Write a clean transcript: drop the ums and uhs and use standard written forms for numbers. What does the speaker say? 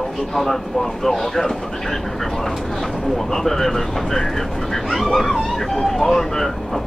Och då talar jag inte bara om dagar, utan det kan ju till och med vara månader eller möjligen till och med år. Det är fortfarande att